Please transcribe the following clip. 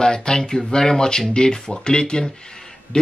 Thank you very much indeed for clicking.